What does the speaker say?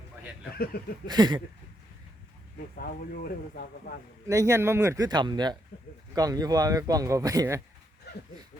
บ่เฮ็ดแล้ว ลูกสาวบ่อยู่ลูกสาวกลับบ้าน ในเฮียนมามืดคือถ้ำเนี่ย กล้องอยู่พอไหมกล้องเข้าไปไหม